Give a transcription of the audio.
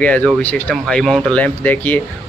गया है जो भी system, high mount lamp देखिए।